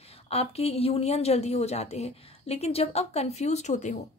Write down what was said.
आपकी यूनियन जल्दी हो जाते हैं। लेकिन जब आप कंफ्यूज्ड होते हो।